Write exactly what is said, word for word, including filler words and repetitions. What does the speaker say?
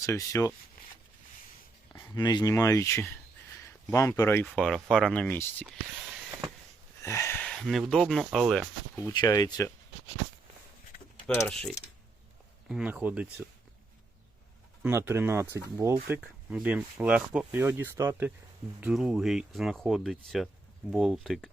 Це все, не знімаючи бампера і фара. Фара на місці. Невдобно, але виходить, перший знаходиться на тринадцять болтик. Один, легко його дістати. Другий знаходиться болтик.